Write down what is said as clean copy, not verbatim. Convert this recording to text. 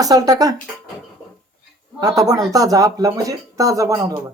मसाला टाका. आता बनवला ताजा आपला, म्हणजे ताजा बनवला.